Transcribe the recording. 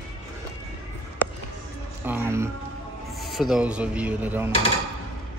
For those of you that don't know.